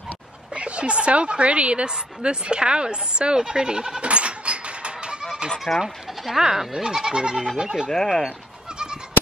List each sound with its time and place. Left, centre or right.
0.6 s a woman's voice: right
5.7 s speech: centre; by 7.9 s right
7.9 s speech: centre